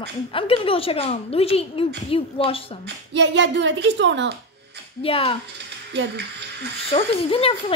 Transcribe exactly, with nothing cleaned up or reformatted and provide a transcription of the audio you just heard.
I'm gonna go check on him. Luigi, you you watch them. Yeah, yeah, dude. I think he's throwing up. Yeah. Yeah, dude. Sure, because he's been there for like.